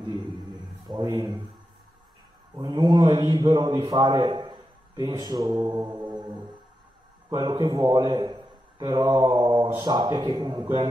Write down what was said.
Quindi poi ognuno è libero di fare, penso, quello che vuole, però sappia che comunque.